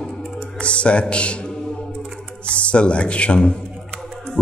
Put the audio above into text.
Set selection.